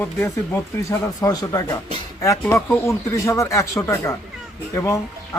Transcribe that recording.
দিয়েছি 32,600 টাকা, 1,29,100 টাকা। এবং